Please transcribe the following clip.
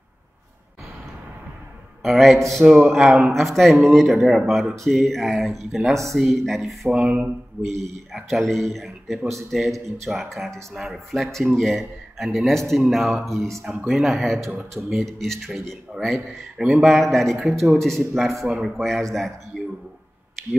All right, so after a minute or thereabout, okay, you can now see that the fund we actually deposited into our account is now reflecting here. And the next thing now is I'm going ahead to automate this trading. All right, remember that the CryptoOTC platform requires that you